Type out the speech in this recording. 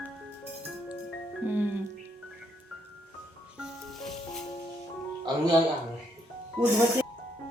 उदबत्ती.